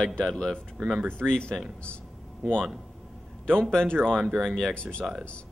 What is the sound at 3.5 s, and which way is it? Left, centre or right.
Speech, centre.